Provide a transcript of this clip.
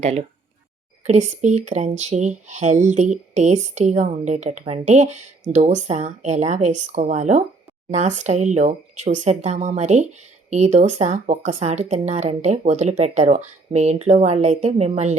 Crispy, crunchy, healthy, టేస్టీగా ఉండేటటువంటి దోశ ఎలా వేసుకోవాలో నా స్టైల్లో చూసేద్దామా మరి. ఈ దోశ ఒక్కసారి తిన్నారంటే వదిలిపెట్టరు. మీ ఇంట్లో వాళ్ళైతే మిమ్మల్ని.